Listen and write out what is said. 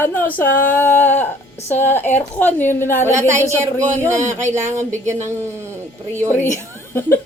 Ano, sa aircon, yung nilalagay Wala tayong doon sa freon. aircon na kailangan bigyan ng freon. Freon.